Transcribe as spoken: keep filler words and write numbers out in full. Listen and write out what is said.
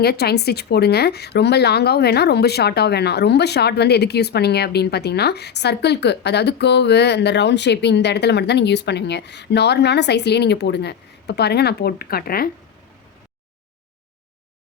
நீங்கள் chain stitch போடுங்க. ரொம்ப லாங்காகவும் வேணாம், ரொம்ப ஷார்ட்டாகவும் வேணாம். ரொம்ப ஷார்ட் வந்து எதுக்கு யூஸ் பண்ணீங்க அப்படின்னு பார்த்தீங்கன்னா சர்க்கிள்க்கு, அதாவது கேர்வு, இந்த ரவுண்ட் ஷேப்பு, இந்த இடத்துல மட்டும் தான் நீங்கள் யூஸ் பண்ணுவீங்க. நார்மலான சைஸ்லேயே நீங்கள் போடுங்க. இப்போ பாருங்கள், நான் போட்டு காட்டுறேன்.